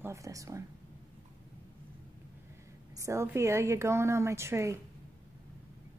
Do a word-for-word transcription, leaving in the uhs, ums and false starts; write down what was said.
Love this one. Sylvia, you're going on my tree.